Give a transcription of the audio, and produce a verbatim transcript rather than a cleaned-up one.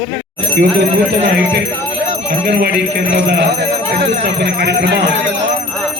ಈ ಒಂದು ನೂತನ ಹೈಟೆಕ್ ಅಂಗನವಾಡಿ ಕೇಂದ್ರದ ಶಂಕುಸ್ಥಾಪನೆ ಕಾರ್ಯಕ್ರಮ.